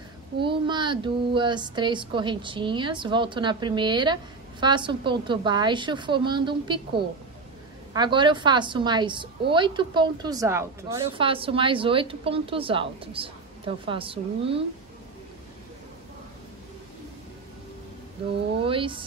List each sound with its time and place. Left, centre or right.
0.5 s speech: centre
7.9 s speech: centre
18.6 s speech: centre